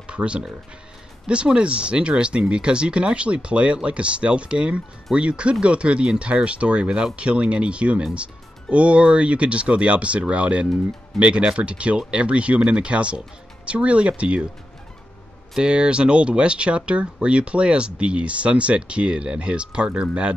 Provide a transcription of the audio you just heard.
Prisoner. This one is interesting because you can actually play it like a stealth game, where you could go through the entire story without killing any humans, or you could just go the opposite route and make an effort to kill every human in the castle. It's really up to you. There's an Old West chapter where you play as the Sunset Kid and his partner Mad